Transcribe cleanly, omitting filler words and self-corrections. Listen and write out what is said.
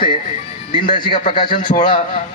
दिनदर्शिका प्रकाशन सोहळा.